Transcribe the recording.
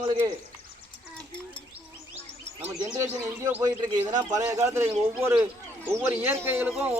உங்களுக்கு நம்ம ஜென்ரேஷன் எங்கேயோ போயிட்டு இருக்கு. இதெல்லாம் பழைய காலத்துல ஒவ்வொரு இயற்கைகளுக்கும்.